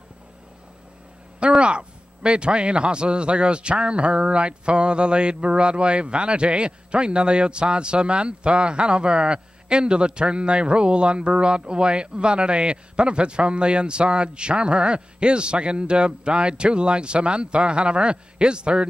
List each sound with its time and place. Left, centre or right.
1.6 s a man's voice: right